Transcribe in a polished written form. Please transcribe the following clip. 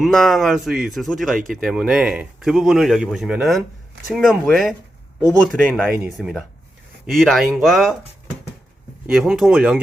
음낭할 수 있을 소지가 있기 때문에 그 부분을 여기 보시면은 측면부에 over drain 라인이 있습니다. 이 라인과 이 홈통을 연결.